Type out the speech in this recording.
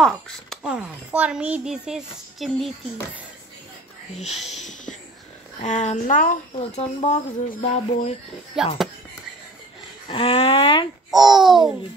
Box. For me, this is Chindi cheese. And now let's unbox this bad boy. Yeah. And oh.